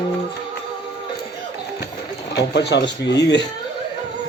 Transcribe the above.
Pompa çalışmıyor, iyi mi?